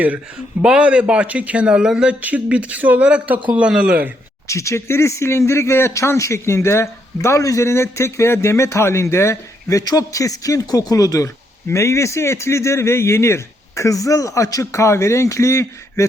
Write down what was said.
Bağ ve bahçe kenarlarında çit bitkisi olarak da kullanılır. Çiçekleri silindirik veya çan şeklinde, dal üzerinde tek veya demet halinde ve çok keskin kokuludur. Meyvesi etlidir ve yenir. Kızıl açık kahverengi ve